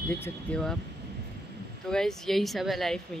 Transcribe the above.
देख सकते हो आप। तो गाइस यही सब है लाइफ में।